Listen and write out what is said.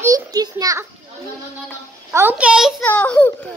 Eat this now. No. Okay, so.